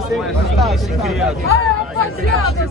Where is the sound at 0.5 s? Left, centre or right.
Centre.